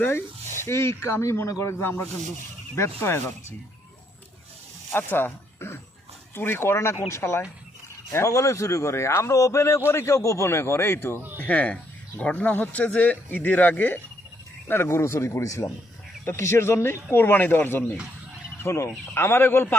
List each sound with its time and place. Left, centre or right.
0.6 s a man's voice: left
1.8 s a man's voice: left
4.9 s a man's voice: left
8.1 s a man's voice: left
9.9 s a man's voice: left
11.3 s speech: left
14.7 s speech: left
16.2 s speech: left
18.6 s speech: left
19.1 s speech: left